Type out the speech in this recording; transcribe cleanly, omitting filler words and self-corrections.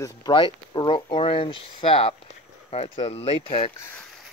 This bright orange sap, right, it's a latex.